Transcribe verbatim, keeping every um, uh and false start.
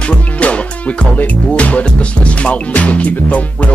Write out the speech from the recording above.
Thriller. We call it bull, but it's the slick mouth liquor. Keep it though real.